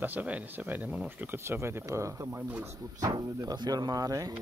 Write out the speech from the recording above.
Dar se vede, se vede, mă, nu știu cât se vede pe mai mult stupi, să vedem pe filmare.